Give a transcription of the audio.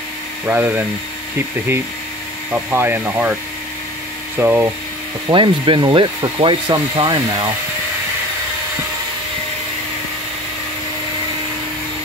rather than keep the heat up high in the hearth. So the flame's been lit for quite some time now.